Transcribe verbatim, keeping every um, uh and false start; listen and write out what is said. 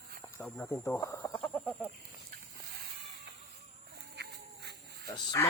Taob natin to. Tas.